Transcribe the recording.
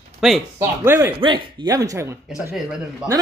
Wait, wait, wait, Rick, you haven't tried one. Yes, I did. Right there in the box. No,